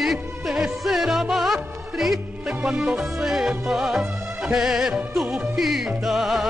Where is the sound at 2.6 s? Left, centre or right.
Centre.